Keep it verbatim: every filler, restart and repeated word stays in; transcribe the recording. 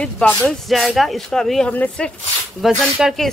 With bubbles जाएगा। इसको अभी हमने सिर्फ वज़न करके।